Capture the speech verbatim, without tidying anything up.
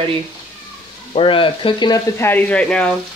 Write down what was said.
Ready. We're uh, cooking up the patties right now.